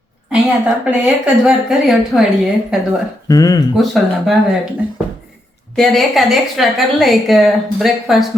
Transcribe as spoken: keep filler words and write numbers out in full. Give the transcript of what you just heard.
અહીંયા તો આપણે એક જ વાર કરી અઠવાડિયે એકાદ વાર. હમ કુશલના ભાવે એટલે ત્યારે એકાદ એક્સ્ટ્રા કરી લઈ કે બ્રેકફાસ્ટ.